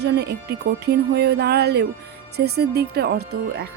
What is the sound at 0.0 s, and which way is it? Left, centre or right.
A woman's voice, right.